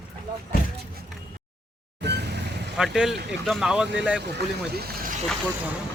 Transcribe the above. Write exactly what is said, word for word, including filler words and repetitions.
Hotel एकदम नावाजलेलं आहे खोपोलीमध्ये, कोटकोट म्हणून.